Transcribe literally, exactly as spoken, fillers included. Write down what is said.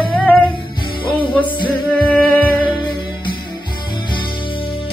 Com você.